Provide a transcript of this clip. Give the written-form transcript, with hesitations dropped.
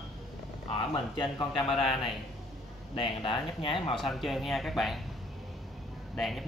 Hỏi mình trên con camera này đèn đã nhấp nháy màu xanh chưa nha các bạn. Đèn nhấp.